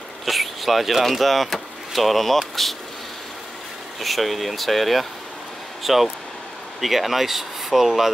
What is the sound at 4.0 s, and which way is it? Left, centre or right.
Speech, centre.